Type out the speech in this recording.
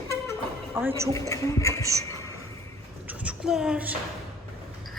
Ay çok korkunç. Çocuklar.